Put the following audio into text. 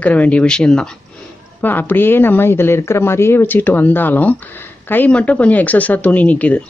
வேண்டிய விஷயந்தான். இப்போ அப்படியே நம்ம இதில் இருக்கிற மாதிரியே வச்சுக்கிட்டு வந்தாலும் கை மட்டும் கொஞ்சம் எக்ஸஸாக துணி நிற்கிது.